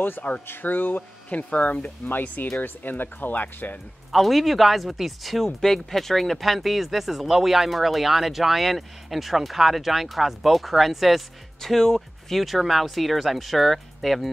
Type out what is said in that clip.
Those are true confirmed mice eaters in the collection. I'll leave you guys with these two big pitchering Nepenthes. This is Lowii Merrilliana Giant and Truncata Giant Cross Bokorensis, two future mouse eaters, I'm sure. They have